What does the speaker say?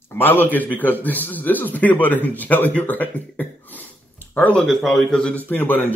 My look is because this is peanut butter and jelly right here. Her look is probably because it is peanut butter and